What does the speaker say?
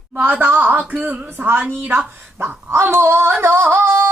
마다 금산이라 나무너.